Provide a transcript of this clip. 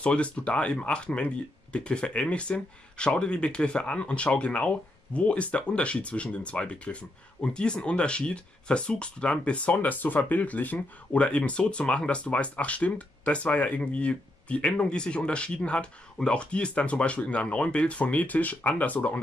Solltest du da eben achten, wenn die Begriffe ähnlich sind, schau dir die Begriffe an und schau genau, wo ist der Unterschied zwischen den zwei Begriffen. Und diesen Unterschied versuchst du dann besonders zu verbildlichen oder eben so zu machen, dass du weißt, ach stimmt, das war ja irgendwie die Endung, die sich unterschieden hat, und auch die ist dann zum Beispiel in deinem neuen Bild phonetisch anders oder